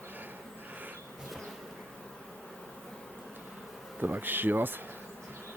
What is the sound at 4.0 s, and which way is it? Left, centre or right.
Speech, right.